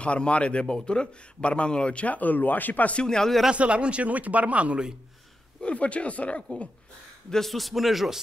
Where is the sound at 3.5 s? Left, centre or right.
Right.